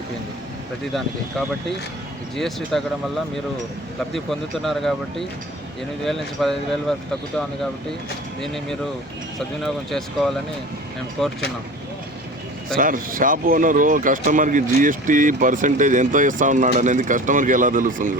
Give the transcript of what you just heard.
అయిపోయింది ప్రతిదానికి. కాబట్టి జిఎస్టీ తగ్గడం వల్ల మీరు లబ్ధి పొందుతున్నారు కాబట్టి 8,000 నుంచి 15,000 వరకు తగ్గుతూ ఉంది కాబట్టి దీన్ని మీరు సద్వినియోగం చేసుకోవాలని మేము కోరుచున్నాం. Sir, shop owner కస్టమర్కి జిఎస్టీ పర్సంటేజ్ ఎంత ఇస్తా ఉన్నాడు అనేది కస్టమర్కి ఎలా తెలుస్తుంది?